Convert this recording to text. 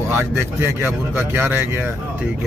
आज देखते हैं कि अब उनका क्या रह गया है, ठीक है।